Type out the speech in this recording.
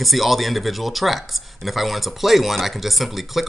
Can see all the individual tracks. And if I wanted to play one, I can just simply click